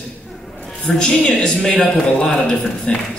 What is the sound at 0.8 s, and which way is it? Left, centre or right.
A man's voice, left.